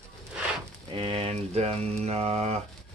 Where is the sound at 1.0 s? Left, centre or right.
Right.